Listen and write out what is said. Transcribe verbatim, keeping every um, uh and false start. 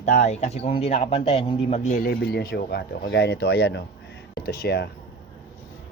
Kasi kung hindi nakapantayan, hindi magle-level yung sukat. O kagaya nito, ayan o. Ito siya.